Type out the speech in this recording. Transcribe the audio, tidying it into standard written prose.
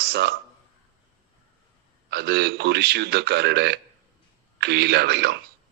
അത് കുരിശുയുദ്ധക്കാരുടെ കീഴിലാണല്ലോ.